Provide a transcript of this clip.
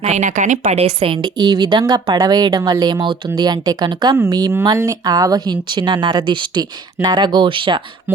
అయినా కానీ పడేసేయండి. ఈ విధంగా పడవేయడం వల్ల ఏమవుతుంది అంటే కనుక మిమ్మల్ని ఆవహించిన నరదిష్టి, నరఘోష,